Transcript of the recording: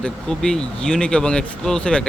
খুবই ইউনিক এবং এক্সক্লুসিভ একটা।